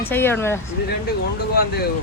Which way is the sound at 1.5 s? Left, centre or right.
Left.